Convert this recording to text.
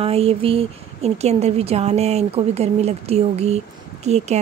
ये भी, इनके अंदर भी जान है, इनको भी गर्मी लगती होगी कि ये।